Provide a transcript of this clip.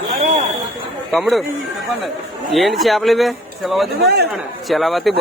తమ్ముడు, ఏంటి చేపలు ఇవి? చలవతి.